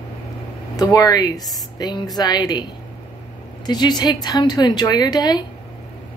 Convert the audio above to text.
The worries, the anxiety. Did you take time to enjoy your day?